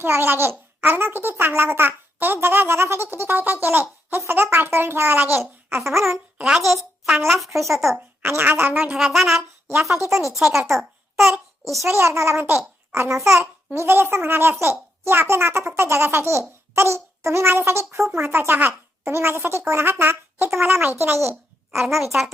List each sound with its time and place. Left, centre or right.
0.0 s a woman's voice: right
7.3 s speech: centre
7.9 s a woman's voice: right
8.9 s speech: centre
9.9 s speech: right
10.3 s a child's voice: centre
11.9 s a woman's voice: right
21.8 s speech: centre